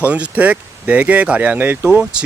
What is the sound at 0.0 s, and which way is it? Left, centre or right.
Speech, right.